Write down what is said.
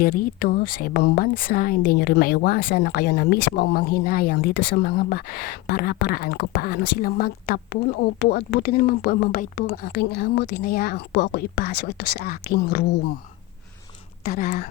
Rito sa ibang bansa, hindi nyo rin maiwasan na kayo na mismo ang manghinayang dito sa mga para-paraan ko paano sila magtapon. Opo, at buti na naman po mabait po ang aking amo at hinayaan po ako ipasok ito sa aking room. Tara.